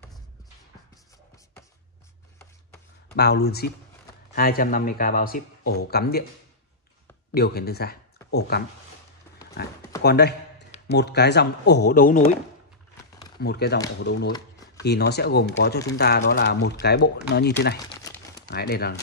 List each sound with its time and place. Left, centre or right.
3.2 s speech: left
7.3 s speech: left
10.0 s a man's voice: left
13.4 s speech: left
14.8 s speech: left